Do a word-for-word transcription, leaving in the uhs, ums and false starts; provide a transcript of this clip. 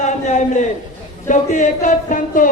न्याय मिळेल. शेवटी एकच सांगतो.